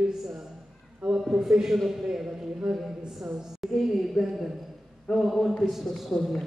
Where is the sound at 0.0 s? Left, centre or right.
Centre.